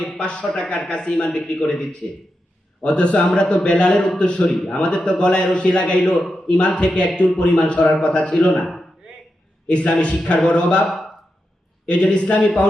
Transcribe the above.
500 টাকার কাছে ইমান বিক্রি করে দিচ্ছে। অথচ আমরা তো বেলালের উত্তরসূরি, আমাদের তো গলায় রশি লাগাইলো ইমান থেকে এক চুল পরিমাণ সরার কথা ছিল না। ইসলামী শিক্ষার বড় অভাব। এই জন্য ইসলামী।